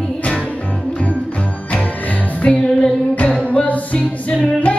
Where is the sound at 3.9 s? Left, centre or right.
Left.